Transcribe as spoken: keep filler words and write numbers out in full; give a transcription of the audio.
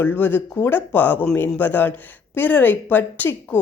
சொல்வது கூட பாவம் என்பதால் பிறரை பற்றி.